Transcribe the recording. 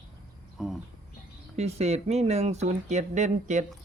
พิเศษมี 107 เด่น 7